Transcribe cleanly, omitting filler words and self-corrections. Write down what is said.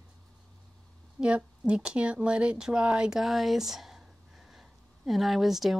Yep, you can't let it dry, guys. And I was doing